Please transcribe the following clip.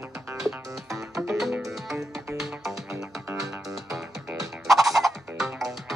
(no speech)